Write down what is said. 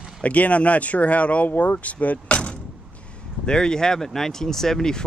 Again, I'm not sure how it all works, but there you have it, 1974.